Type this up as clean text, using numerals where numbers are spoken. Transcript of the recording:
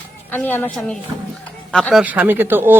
আমি আমার স্বামীর। আপনার স্বামীকে তো ও।